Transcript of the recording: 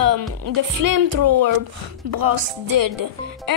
the flamethrower boss did.